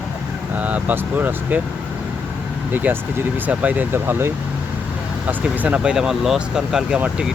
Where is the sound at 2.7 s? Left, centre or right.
Right.